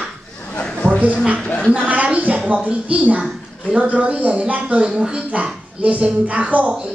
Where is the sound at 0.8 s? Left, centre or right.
Right.